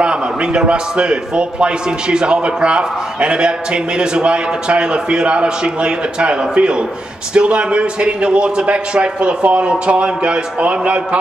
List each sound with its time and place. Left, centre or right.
0.0 s a man's voice: right